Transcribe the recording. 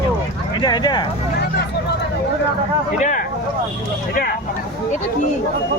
এটা এটা এটা এটা এটা কি?